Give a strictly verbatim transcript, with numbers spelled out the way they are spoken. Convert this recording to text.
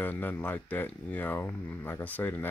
Nothing like that, you know. Like I say, the